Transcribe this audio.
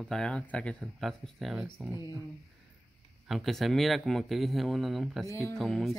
Está, sáquese el frasco usted a ver cómo está. Aunque se mira como que dice uno en un frasquito muy